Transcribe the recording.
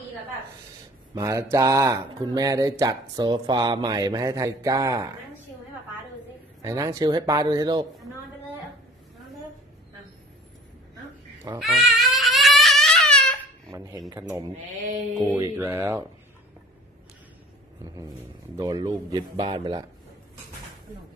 แล้วแบบ มาแล้วจ้า คุณแม่ได้จัดโซฟาใหม่มาให้ไทก้า นั่งชิลให้ป๊าป๊าดูสิ ไหนนั่งชิลให้ป้าดูสิลูก นอนไปเลยเอานอนเลยอ่ะ เอาเอามันเห็นขนมกูอีกแล้วอื้อหือโดนลูกยึดบ้านไปละ ขนม